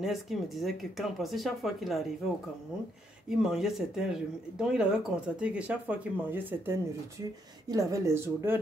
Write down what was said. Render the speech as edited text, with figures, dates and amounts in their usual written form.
Qui me disait que parce que chaque fois qu'il arrivait au Cameroun, il mangeait certains. Donc il avait constaté que chaque fois qu'il mangeait certaines nourritures, il avait les odeurs.